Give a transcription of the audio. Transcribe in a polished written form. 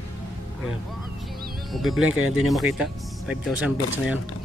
Ayan. Magbi-blink kaya hindi nyo makita. 5,000 volts na yan.